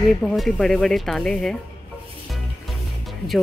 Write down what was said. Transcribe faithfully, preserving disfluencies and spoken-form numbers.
ये बहुत ही बड़े बड़े ताले हैं जो।